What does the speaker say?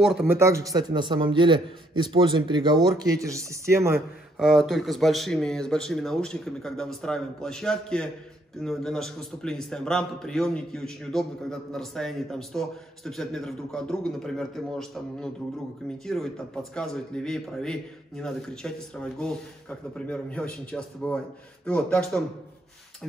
Мы также, кстати, на самом деле используем переговорки, эти же системы, только с большими наушниками, когда выстраиваем площадки, ну, для наших выступлений ставим рампы, приемники, очень удобно, когда ты на расстоянии там 100-150 метров друг от друга, например, ты можешь там, ну, друг друга комментировать, там, подсказывать левее, правее, не надо кричать и срывать голос, как, например, у меня очень часто бывает. Вот, так что.